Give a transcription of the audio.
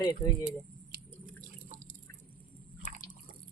થઈ ગઈ.